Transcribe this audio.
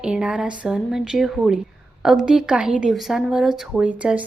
येणारा सण म्हणजे होळी. अगदी काही दिवसांवरच होळीचा.